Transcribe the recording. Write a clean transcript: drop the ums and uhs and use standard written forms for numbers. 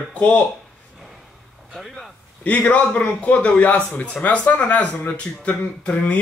Ko igra odbranu ko da je u jasalicama. Ja stvarno ne znam, znači.